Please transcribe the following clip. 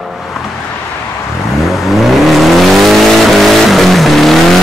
(no speech)